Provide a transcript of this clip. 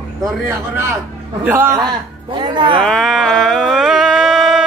Sorry, ako na. Ayan na. Ah!